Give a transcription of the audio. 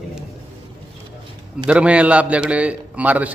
दर महिन्याला आपल्याकडे मार्गदर्शन.